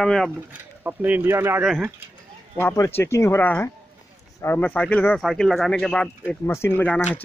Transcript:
में अब अपने इंडिया में आ गए हैं, वहाँ पर चेकिंग हो रहा है। और मैं साइकिल लगाने के बाद एक मशीन में जाना है।